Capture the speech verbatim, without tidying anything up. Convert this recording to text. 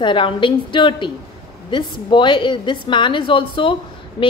Surroundings dirty. This boy, this man is also making.